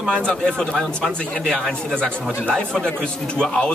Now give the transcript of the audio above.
Gemeinsam 11:23 Uhr, NDR 1 Niedersachsen, heute live von der Küstentour aus.